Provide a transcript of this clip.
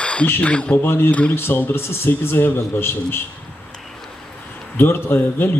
IŞİD'in Kobani'ye dönük saldırısı 8 ay evvel başlamış. 4 ay evvel.